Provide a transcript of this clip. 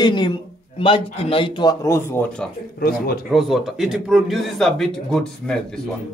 Hii ni maji inaitwa rose water. Rose water. Rose water. It produces a bit good smell, this one.